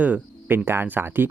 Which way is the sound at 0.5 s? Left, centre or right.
Right.